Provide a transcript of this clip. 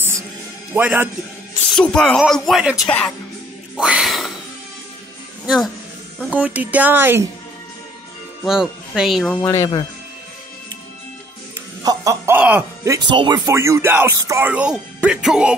What a super hard wind attack! No, I'm going to die. Well, faint or whatever. It's over for you now, Starlo. Victor.